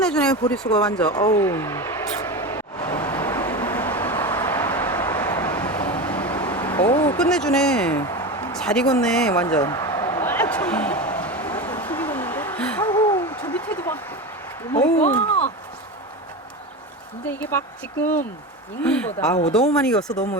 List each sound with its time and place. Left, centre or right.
0.0 s speech: centre
0.9 s vehicle: centre
14.7 s speech: centre
18.0 s speech: left
18.8 s speech: centre